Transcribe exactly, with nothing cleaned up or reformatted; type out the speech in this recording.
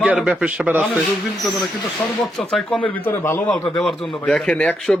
ব্যাপার স্যাপার আছে। মানুষ দোষ দিতে না, কিন্তু সর্বোচ্চ চাই কমের ভিতরে ভালো মালটা দেওয়ার জন্য ভাই। দেখেন একশো।